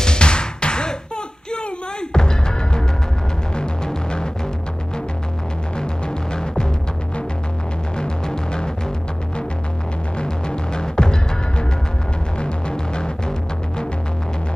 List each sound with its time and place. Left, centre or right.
0.0 s music: left
5.8 s music: left
8.0 s music: left
10.1 s music: left